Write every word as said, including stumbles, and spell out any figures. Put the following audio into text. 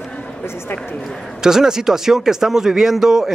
Pues esta actividad. Es una situación que estamos viviendo.